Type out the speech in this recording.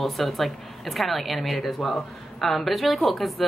So it's like, it's kind of like animated as well. But it's really cool because